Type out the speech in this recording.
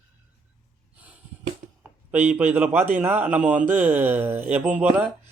இப்போ இதில் பார்த்தீங்கன்னா நம்ம வந்து எப்பவும் போல்.